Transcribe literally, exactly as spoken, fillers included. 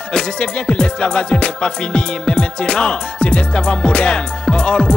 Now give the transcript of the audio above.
Je sais bien que l'esclavage n'est pas fini, mais maintenant, c'est l'esclavage moderne. Or,